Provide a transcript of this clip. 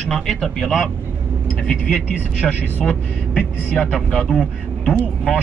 Это было в 2650 году до.